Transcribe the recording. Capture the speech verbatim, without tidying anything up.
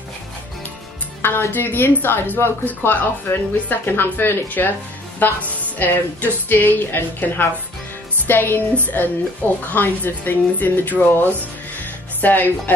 And I do the inside as well, because quite often with second-hand furniture, that's um, dusty and can have stains and all kinds of things in the drawers. So.